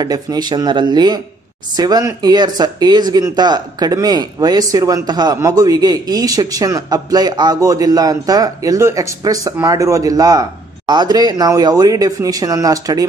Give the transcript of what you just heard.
Definition ರಲ್ಲಿ 7 years ಏಜ್ಗಿಂತ ಕಡಿಮೆ ವಯಸ್ಸಿರುವಂತಹ ಮಗುವಿಗೆ ಈ ಸೆಕ್ಷನ್ ಅಪ್ಲೈ ಆಗೋದಿಲ್ಲ ಅಂತ ಎಲ್ಲೂ ಎಕ್ಸ್ಪ್ರೆಸ್ ಮಾಡಿರೋದಿಲ್ಲ. ಆದರೆ ನಾವು ಯಾವ ಡೆಫಿನಿಷನ್ ಅನ್ನ ಸ್ಟಡಿ.